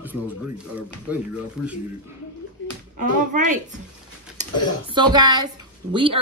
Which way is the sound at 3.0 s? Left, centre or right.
Right.